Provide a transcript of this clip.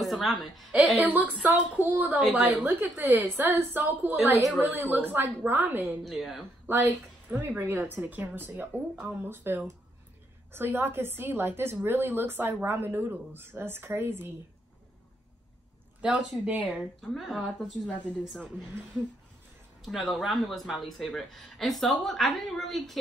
Some ramen. It looks so cool though. Like, look at this. That is so cool. Like, it really looks like ramen. Yeah. Like, let me bring it up to the camera so y'all. Oh, I almost fell. So y'all can see, like, this really looks like ramen noodles. That's crazy. Don't you dare. I'm not. Oh, I thought you was about to do something. No, the ramen was my least favorite. And so what, I didn't really care.